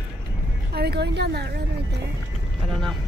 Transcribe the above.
Are we going down that road right there? I don't know.